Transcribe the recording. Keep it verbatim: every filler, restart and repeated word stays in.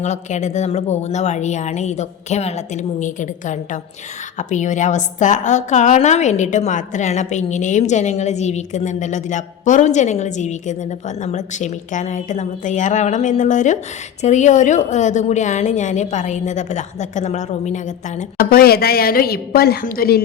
ങ്ങളൊക്കെയാണ്. ഇത് നമ്മൾ പോകുന്ന വഴിയാണ്. ഇതൊക്കെ വെള്ളത്തിൽ മുങ്ങിക്കിടക്കുകയാണ് കേട്ടോ. അപ്പോൾ ഈ ഒരു അവസ്ഥ കാണാൻ വേണ്ടിയിട്ട് മാത്രമാണ്. അപ്പോൾ ഇങ്ങനെയും ജനങ്ങൾ ജീവിക്കുന്നുണ്ടല്ലോ, അതിലപ്പുറവും ജനങ്ങൾ ജീവിക്കുന്നുണ്ട്. അപ്പോൾ നമ്മൾ ക്ഷമിക്കാനായിട്ട് നമ്മൾ തയ്യാറാവണം എന്നുള്ളൊരു ചെറിയൊരു ഇതും കൂടിയാണ് ഞാൻ പറയുന്നത്. അപ്പോൾ അതൊക്കെ നമ്മളെ റൂമിനകത്താണ്. അപ്പോൾ ഏതായാലും ഇപ്പോൾ അൽഹംദുലില്ലാ.